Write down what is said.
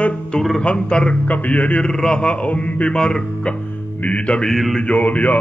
Turhan tarkka, pieni raha ompi markka, niitä miljoonia.